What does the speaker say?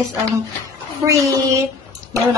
Ang free. Meron.